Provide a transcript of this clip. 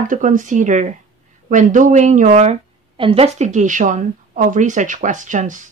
To consider when doing your investigation of research questions.